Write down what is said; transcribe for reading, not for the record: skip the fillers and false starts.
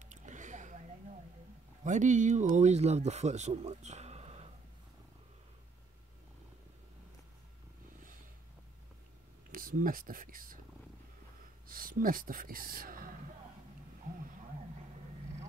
Why do you always love the foot so much? Smash the face. Smash the face.